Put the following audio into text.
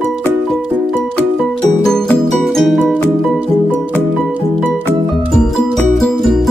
(no speech)